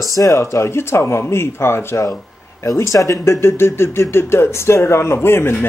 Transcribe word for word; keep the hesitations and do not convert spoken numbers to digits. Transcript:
Yourself, though. You talking about me, Pancho. At least I didn't d- d- d- d- d- d- stutter on the women, man.